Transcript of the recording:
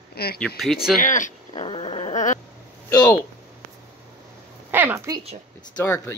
Your pizza? Oh! Hey, my pizza. It's dark, but